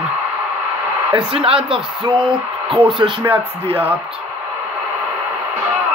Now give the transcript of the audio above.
Es sind einfach so große Schmerzen, die ihr habt.